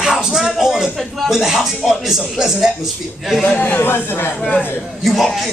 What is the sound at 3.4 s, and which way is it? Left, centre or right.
Speech, left.